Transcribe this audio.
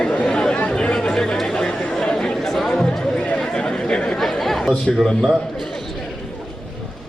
ಸಮಸ್ಯೆಗಳನ್ನು.